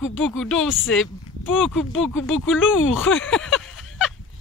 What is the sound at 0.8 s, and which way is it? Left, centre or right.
Speech, left.